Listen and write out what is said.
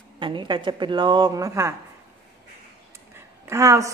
อันนี้ก็จะเป็นรองนะคะ 9